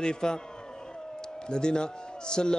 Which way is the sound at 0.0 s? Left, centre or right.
Left.